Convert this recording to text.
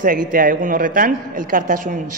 Egitea egun horretan, elkartasun.